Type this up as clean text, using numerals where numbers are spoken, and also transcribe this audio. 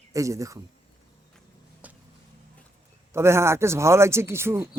এই যে দেখুন। তবে হ্যাঁ, একটা ভালো লাগছে কিছু।